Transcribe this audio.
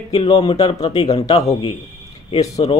Kilometre प्रति घंटा होगी। इस